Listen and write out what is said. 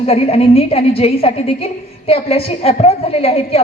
करील आणि नीट आणि जेईसाठी देखील ते आपल्याशी अप्रोच झालेले आहेत की.